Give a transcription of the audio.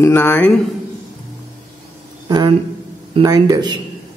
9 and 9 dash.